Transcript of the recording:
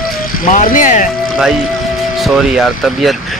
मारने आया है? भाई सॉरी यार, तबीयत।